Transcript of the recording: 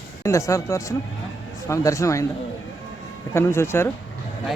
అయిందా సార్ దర్శనం? స్వామి దర్శనం అయిందా? ఎక్కడి నుంచి వచ్చారు?